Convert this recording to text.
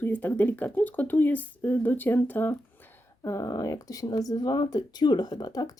Tu jest tak delikatniutko, tu jest docięta, jak to się nazywa? To tiul chyba, tak?